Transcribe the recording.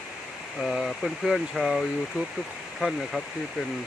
เพื่อนๆชาว YouTube ทุกท่านนะครับที่เป็น